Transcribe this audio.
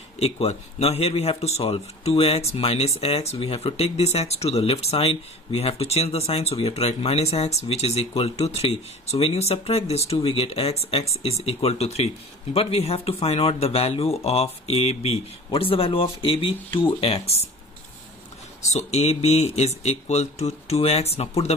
Equal. Now here we have to solve 2x minus x. We have to take this x to the left side. We have to change the sign, so we have to write minus x, which is equal to 3. So when you subtract this two, we get x. X is equal to 3. But we have to find out the value of AB. What is the value of AB? 2x. So AB is equal to 2x. Now put the